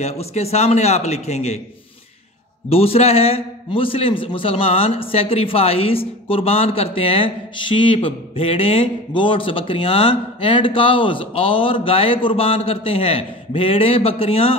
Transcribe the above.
है, उसके सामने आप लिखेंगे। दूसरा है मुस्लिम्स मुसलमान सेक्रीफाइस कुर्बान करते हैं, शीप भेड़ें, गोट्स बकरियां एंड काउज और गाय कुर्बान करते हैं। भेड़ें, बकरियां।